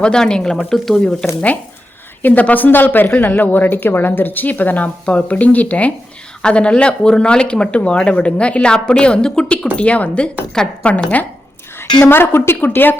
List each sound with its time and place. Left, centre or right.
0.0 s speech: centre
2.2 s a woman's voice: left
6.4 s speech: left
9.7 s a woman's voice: left
12.0 s a woman's voice: left
12.5 s a woman's voice: left